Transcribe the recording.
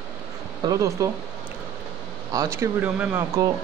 hello दोस्तों, आज के वीडियो में मैं आपको